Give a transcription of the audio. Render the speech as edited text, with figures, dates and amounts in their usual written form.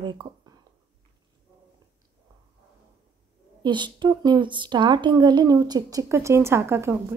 ಎಷ್ಟು ನೀವು ಸ್ಟಾರ್ಟಿಂಗಲ್ಲಿ ನೀವು ಚಿಕ್ಕ ಚಿಕ್ಕ ಚೈನ್ಸ್ ಹಾಕೋಕ್ಕೆ ಹೋಗ್ಬೇಡಿ.